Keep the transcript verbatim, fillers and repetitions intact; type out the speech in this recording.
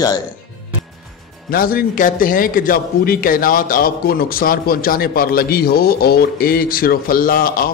जाए। नाज़रीन, कहते हैं कि जब पूरी कायनात आपको नुकसान पहुंचाने पर लगी हो और एक सिर्फ अल्लाह।